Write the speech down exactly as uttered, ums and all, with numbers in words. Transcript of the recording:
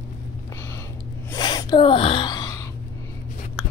Ugh.